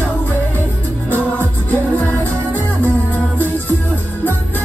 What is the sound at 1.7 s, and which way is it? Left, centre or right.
Music, left.